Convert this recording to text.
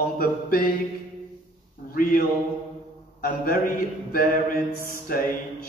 On the big, real, and very varied stage.